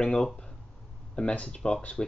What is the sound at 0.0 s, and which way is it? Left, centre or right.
Speech, centre.